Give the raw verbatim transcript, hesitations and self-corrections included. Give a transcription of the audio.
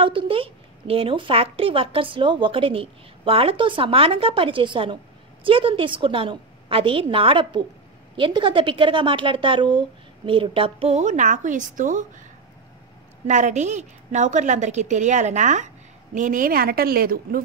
అవుతుంది? నేను ఫ్యాక్టరీ వర్కర్స్లో ఒకడిని, వాళ్లతో సమానంగా పనిచేశాను, జీతం తీసుకున్నాను. అది నా డబ్బు. ఎందుకంత బిగ్గరగా మాట్లాడతారు? మీరు డబ్బు నాకు ఇస్తూ నరని నౌకర్లందరికీ తెలియాలనా? నేనేమి అనటం లేదు. నువ్వు.